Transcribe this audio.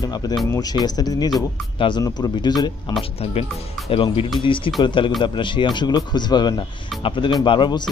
আপনাদের আমি মূল সেই স্থানটিতে নিয়ে যাবো, তার জন্য পুরো ভিডিও জুড়ে আমার সাথে থাকবেন এবং ভিডিওটি যদি স্কিপ করেন তাহলে কিন্তু আপনারা সেই অংশগুলো খুঁজে পাবেন না। আপনাদেরকে আমি বারবার বলছি।